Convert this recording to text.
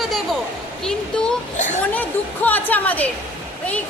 দেব, কিন্তু মনে দুঃখ আছে আমাদের। এই।